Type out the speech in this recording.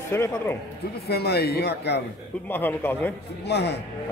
Fêmea, patrão? Tudo fêmea aí, uma cabra. Tudo marrano no caso, né? Tudo marrano.